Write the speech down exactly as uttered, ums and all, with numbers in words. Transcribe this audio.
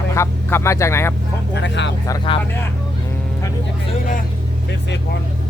ขับขับมาจากไหนครับ ของผม สารคามสารคาม คันเนี้ย คันนี้ผมซื้อนะเป็นเศษผ่อน